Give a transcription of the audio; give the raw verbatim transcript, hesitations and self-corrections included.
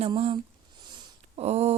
नमः.